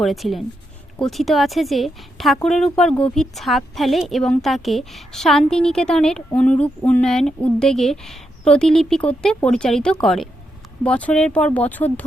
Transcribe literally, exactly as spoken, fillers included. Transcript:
করেছিলেন। কথিত আছে যে ঠাকুরের উপর গভীর ছাপ ফেলে এবং তাকে শান্তিনিকেতনের অনুরূপ উন্নয়ন উদ্যোগের প্রতিলিপি করতে পরিচালিত করে। বছরের পর বছর।